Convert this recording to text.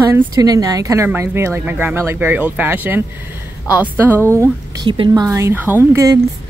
Ones, $2.99, kind of reminds me of like my grandma, like very old fashioned. Also, keep in mind, HomeGoods.